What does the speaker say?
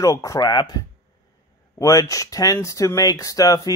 Crap, which tends to make stuff